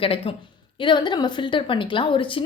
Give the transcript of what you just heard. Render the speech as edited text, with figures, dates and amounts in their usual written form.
கிடைக்கும். இதை வந்து நம்ம ஃபில்டர் பண்ணிக்கலாம். ஒரு சின்ன